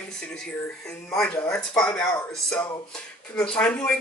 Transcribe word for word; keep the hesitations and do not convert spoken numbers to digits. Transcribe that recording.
Babysitter's here, and mind y'all, that's five hours. So from the time he wakes